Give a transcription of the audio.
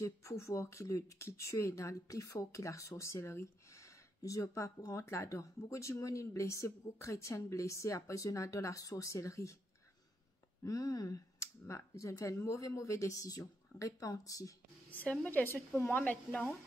Pouvwar ki Die ena, li pli for ki lasorselri. Zot pa pou rant ladan. Boukou dimoun inn blese, boukou kretien inn blese, apre zot inn al dan lasorselri. Zot inn fer enn move, move desizion. Repanti. Sa mo dir zot pou mwa mintnan.